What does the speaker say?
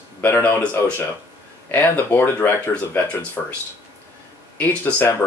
better known as OSHA, and the Board of Directors of Veterans First. Each December,